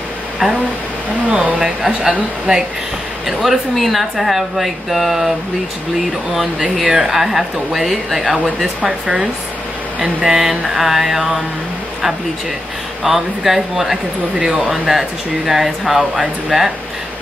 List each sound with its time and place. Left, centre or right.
1.3 s speech: right
1.6 s speech: centre
3.3 s speech: centre
6.3 s speech: centre
8.8 s speech: centre
13.0 s speech: centre